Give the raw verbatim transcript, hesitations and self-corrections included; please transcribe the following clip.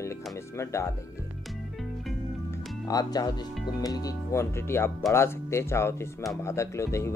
Milk हम इसमें डालेंगे। आप चाहो तो इसको मिल्क की क्वांटिटी आप बढ़ा सकते हैं, चाहो तो इसमें आप आधा किलो दही।